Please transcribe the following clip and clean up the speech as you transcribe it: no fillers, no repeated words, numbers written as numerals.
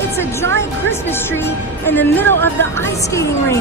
It's a giant Christmas tree in the middle of the ice skating rink.